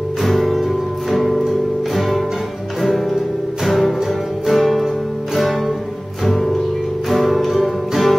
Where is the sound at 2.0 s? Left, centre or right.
Centre.